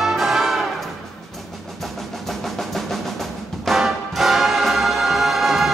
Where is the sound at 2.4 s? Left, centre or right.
Centre.